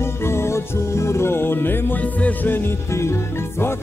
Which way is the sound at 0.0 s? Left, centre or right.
Left.